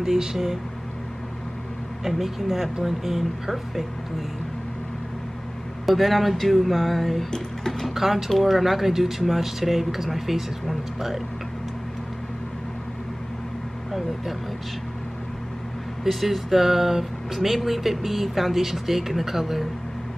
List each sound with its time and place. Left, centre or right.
0.0 s speech: centre
2.0 s speech: centre
5.9 s speech: centre
7.2 s speech: centre
7.8 s speech: centre
16.0 s speech: centre